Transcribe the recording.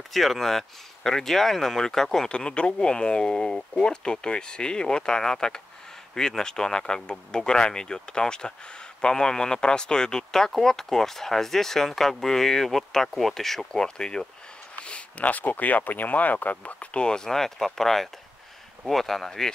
Характерно радиальному или какому-то, ну, другому корту, то есть, и вот она так, видно, что она как бы буграми идет, потому что, по-моему, на простой идут так вот корт, а здесь он как бы вот так вот еще корт идет. Насколько я понимаю, как бы, кто знает, поправит. Вот она, весь.